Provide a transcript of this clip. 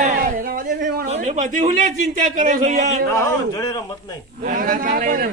તમે બધી હું લે ચિંતા કરો છો યાર. ના હો, જોડે રમત નહીં.